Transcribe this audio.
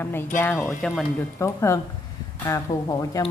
Này gia hộ cho mình được tốt hơn, phù hộ cho.